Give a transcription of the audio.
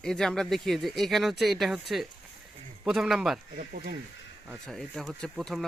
এই যে আমরা দেখি যে এখানে হচ্ছে, এটা হচ্ছে প্রথম নাম্বার। এটা প্রথম। আচ্ছা, এটা হচ্ছে প্রথম।